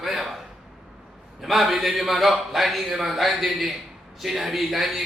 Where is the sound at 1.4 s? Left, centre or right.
Centre.